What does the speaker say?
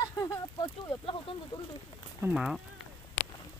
Không mở.